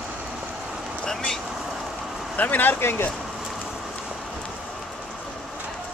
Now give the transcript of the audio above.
சாமி சாமி, நான் இருக்கேன் இங்க.